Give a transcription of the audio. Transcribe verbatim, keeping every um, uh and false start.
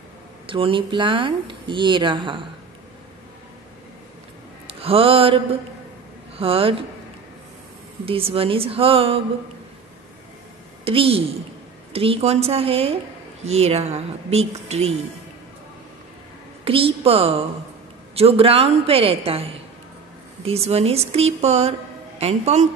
Thorny plant ये रहा। Herb, herb, this one is herb. Tree, tree कौन सा है? ये रहा big tree. Creeper जो ग्राउंड पे रहता है, this one is creeper and pumpkin.